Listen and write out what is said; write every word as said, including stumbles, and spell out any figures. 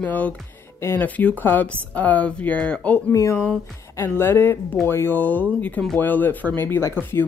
Milk in a few cups of your oatmeal and let it boil. You can boil it for maybe like a few